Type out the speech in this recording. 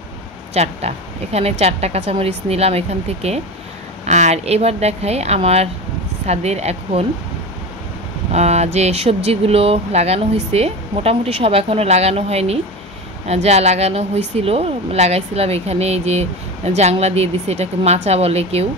চারটা, এখানে চারটা কাঁচামরিচ নিলাম এখান থেকে। আর এবার দেখাই আমার ছাদের এখন যে সবজিগুলো লাগানো হয়েছে, মোটামুটি সব এখনও লাগানো হয়নি, যা লাগানো হয়েছিল লাগাইছিলাম। এখানে এই যে জাংলা দিয়ে দিছে, এটাকে মাচা বলে কেউ।